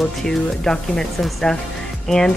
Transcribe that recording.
To document some stuff and